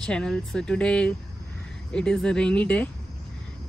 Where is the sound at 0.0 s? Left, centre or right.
Centre.